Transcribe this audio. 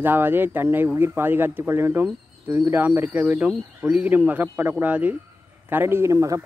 அதாவது தன்னை உயிர் பாதுகாத்து கொள்ள வேண்டும், தூங்கிடாமல் இருக்க வேண்டும், புலியிடம் அகப்படக்கூடாது, கரடியிடம்.